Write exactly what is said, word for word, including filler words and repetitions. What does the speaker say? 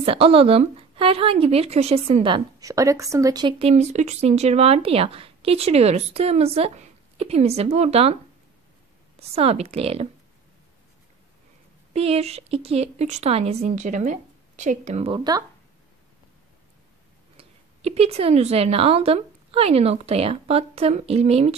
Alalım. Herhangi bir köşesinden şu ara kısımda çektiğimiz üç zincir vardı ya, geçiriyoruz tığımızı, ipimizi buradan sabitleyelim. bir, iki, üç tane zincirimi çektim burada. İpi tığın üzerine aldım. Aynı noktaya battım, ilmeğimi